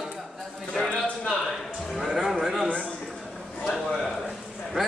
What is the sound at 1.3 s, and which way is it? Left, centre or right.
A man's voice, centre.